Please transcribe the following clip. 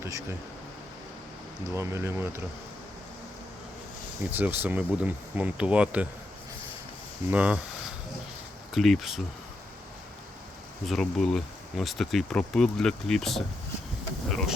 2 мм. І це все ми будемо монтувати на кліпсу. Зробили ось такий пропил для кліпси.